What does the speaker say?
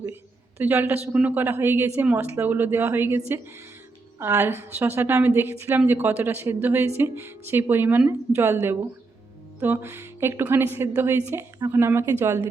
তো জলটা শুকনো করা হয়ে গেছে, মশলাগুলো দেওয়া হয়ে গেছে। আর শসাটা আমি দেখছিলাম যে কতটা সেদ্ধ হয়েছে, সেই পরিমাণে জল দেব। তো একটুখানি সেদ্ধ হয়েছে, এখন আমাকে জল দিতে।